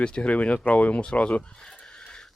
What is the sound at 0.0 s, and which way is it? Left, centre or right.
Speech, left.